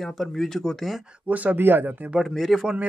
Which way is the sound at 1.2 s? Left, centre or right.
Right.